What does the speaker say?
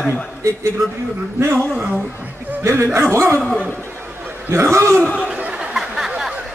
आदमी, एक एक रोटी, नहीं होगा, ले ले, अरे होगा, ले, अरे होगा।